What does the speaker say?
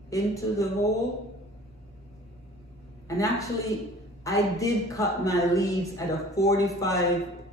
into the hole. And actually, I did cut my leaves at a 45